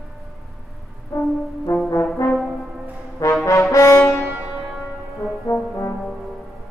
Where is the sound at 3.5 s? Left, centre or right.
Left.